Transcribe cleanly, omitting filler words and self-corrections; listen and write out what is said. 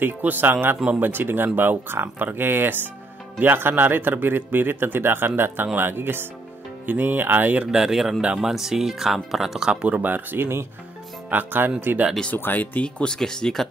Tikus sangat membenci dengan bau kamper guys. Dia akan lari terbirit-birit dan tidak akan datang lagi guys. Ini air dari rendaman si kamper atau kapur barus ini akan tidak disukai tikus guys. Jika